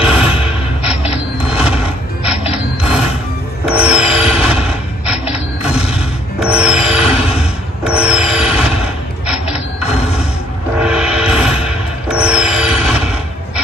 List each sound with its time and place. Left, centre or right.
0.0 s music: centre
2.5 s mechanisms: centre
3.6 s train: centre
5.6 s creak: centre
6.4 s train: centre
9.8 s mechanisms: centre
10.8 s music: centre